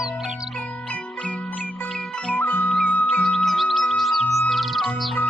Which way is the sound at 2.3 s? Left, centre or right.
Left.